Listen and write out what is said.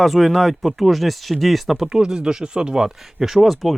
Показує навіть потужність, чи дійсна потужність до 600 Вт. Якщо у вас блок